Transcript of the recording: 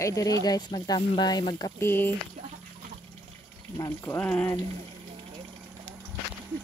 Ay dire guys, magtambay, magkape, magkuan.